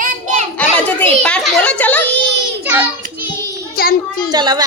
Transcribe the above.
આ બાજુથી પાર્થ બોલો, ચલો. ચમચી. ચલો હવે.